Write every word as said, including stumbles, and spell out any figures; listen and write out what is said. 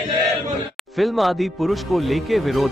Film आदि पुरुष को लेके विरोध।